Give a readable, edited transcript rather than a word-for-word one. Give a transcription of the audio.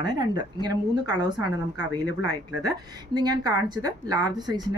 രണ്ട് ഇങ്ങനെ മൂന്ന് കളേഴ്സാണ് നമുക്ക് അവൈലബിൾ ആയിട്ടുള്ളത്. ഇന്ന് ഞാൻ കാണിച്ചത് ലാർജ് സൈസിന്റെ.